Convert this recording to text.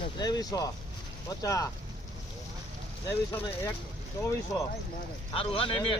2350, 2301, 2400. સારું હા ને.